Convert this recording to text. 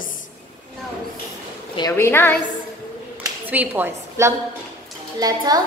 Nose. Very nice. 3 points. Lâm. Letter.